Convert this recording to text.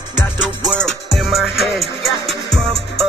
Got the world in my hand. Pump.